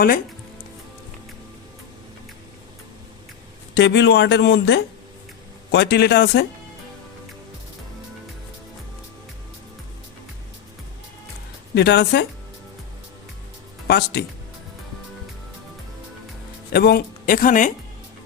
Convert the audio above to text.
তাহলে টেবিল ওয়ার্ডের মধ্যে কয়টি লেটার আছে? লেটার আছে 5টি। এবং এখানে